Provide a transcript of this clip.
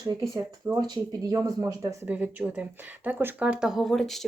Що якийсь творчий підйом зможете в собі відчути. Також карта говорить, що